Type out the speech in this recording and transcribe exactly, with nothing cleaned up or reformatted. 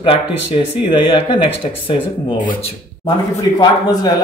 Practice చేసి ఇది అయ్యాక నెక్స్ట్ ఎక్సర్సైజ్కి మూవ్ అవ్వచ్చు. మనకి ఇప్పుడు ఈ క్వాడ్ మజిల్ ఎలా